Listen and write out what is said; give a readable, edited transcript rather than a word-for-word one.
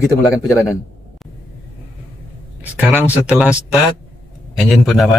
Kita mulakan perjalanan. Sekarang setelah start, enjin pun dah.